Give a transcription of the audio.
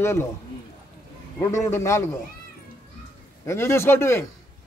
వేలు 2 2 4 ఎందుకు తీసుకోండి?